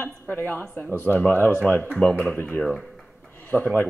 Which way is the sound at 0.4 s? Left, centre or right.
Left.